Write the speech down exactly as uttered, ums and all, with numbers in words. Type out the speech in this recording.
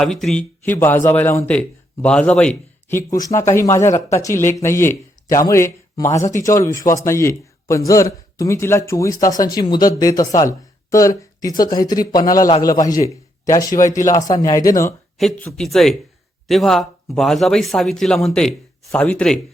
सावित्री ही बाळजाबाईला म्हणते, बाळजाबाई, ही कृष्णा काही माझ्या रक्ताची लेक नाहीये, त्यामुळे माझा तिच्यावर विश्वास नाहीये. पण जर तुम्ही तिला चोवीस तासांची मुदत देत असाल तर तिचं काहीतरी पणाला लागलं पाहिजे, त्याशिवाय तिला असा न्याय देणं हे चुकीचं आहे. तेव्हा बाळजाबाई सावित्रीला म्हणते, सावित्रे.